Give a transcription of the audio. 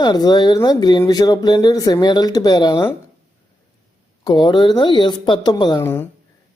അടുത്തതായി വരുന്ന green Fisher ഒപ്ലൈന്റെ ഒരു സെമി അഡൽട്ട് പെയറാണ്. കോഡ് വരുന്നത് S19 ആണ്.